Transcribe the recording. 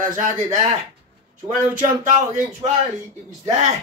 I had it there. So when I jumped out against Riley, it was there.